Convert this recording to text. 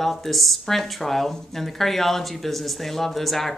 About this SPRINT trial, and the cardiology business, they love those acronyms.